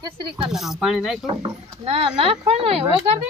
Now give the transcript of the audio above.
કેસરી કલર. હા, પાણી નાખ્યું? ના, નાખવાનું વઘાર.